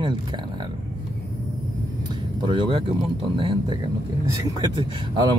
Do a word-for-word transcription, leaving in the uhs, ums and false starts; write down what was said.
El canal. Pero yo veo aquí un montón de gente que no tiene cincuenta. A lo